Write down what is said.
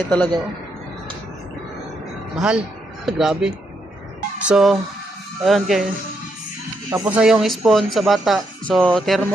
Talaga oh. Mahal. Grabe. So, ayun kay. Tapos na yung spawn sa bata. So, thermo.